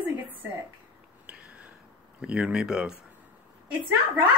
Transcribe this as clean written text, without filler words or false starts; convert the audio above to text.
Doesn't get sick. You and me both. It's not rotten.